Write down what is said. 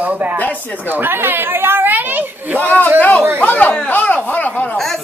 That shit's going. Okay, are y'all ready? Oh, no. Hold on, hold on, hold on, hold on.